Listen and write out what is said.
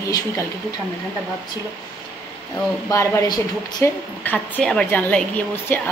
দিয়ে শুই, কালকে একটু ঠান্ডা ঠান্ডা ভাব ছিল। ও বারবার এসে ঢুকছে, খাচ্ছে, আবার জানলায় গিয়ে বসছে।